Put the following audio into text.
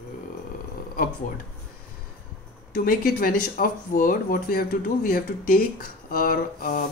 upward. To make it vanish upward, what we have to do, we have to take our